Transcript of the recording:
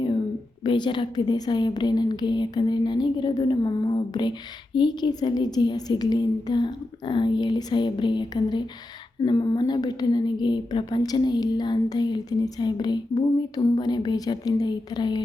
ಬೇಜಾರಾಗ್ತಿದೆ ಸಾಹೇಬ್ರೆ ನನಗೆ, ಯಾಕಂದರೆ ನನಗಿರೋದು ನಮ್ಮಮ್ಮ ಒಬ್ಬರೇ. ಈ ಕೇಸಲ್ಲಿ ಜಯ ಸಿಗಲಿ ಅಂತ ಹೇಳಿ ಸಾಹೇಬ್ರೆ, ಯಾಕಂದರೆ ನಮ್ಮಮ್ಮನ ಬಿಟ್ಟರೆ ನನಗೆ ಪ್ರಪಂಚನೇ ಇಲ್ಲ ಅಂತ ಹೇಳ್ತೀನಿ ಸಾಹೇಬ್ರೆ. ಭೂಮಿ ತುಂಬಾ ಬೇಜಾರದಿಂದ ಈ ಥರ.